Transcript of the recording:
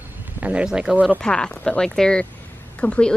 And there's like a little path, but like they're completely